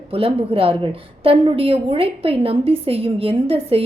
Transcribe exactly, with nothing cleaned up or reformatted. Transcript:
புலம்புகிறார்கள். தன்னுடைய உழைப்பை நம்பி செய்யும் எந்த.